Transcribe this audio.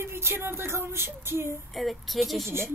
Bir kenarda kalmışım ki. Evet, kireç yeşili.